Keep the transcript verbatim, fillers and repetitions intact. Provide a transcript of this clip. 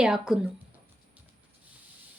യാക്കുന്നു.